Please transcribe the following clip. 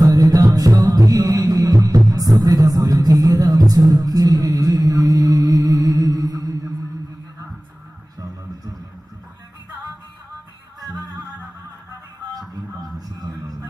പരുതാം Schottky സുഹൃതമൊരുക്കിയതാം ചുരുക്കി. അടുത്തത്.